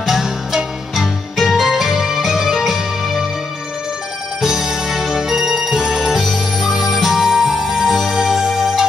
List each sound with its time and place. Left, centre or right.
0.0 s music: centre
4.4 s music: centre